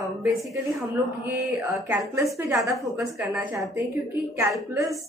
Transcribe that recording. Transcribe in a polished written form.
Basically हम लोग ये कैलकुलस पे ज़्यादा फोकस करना चाहते हैं क्योंकि कैलकुलस।